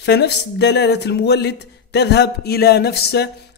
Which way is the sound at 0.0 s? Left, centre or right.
Left.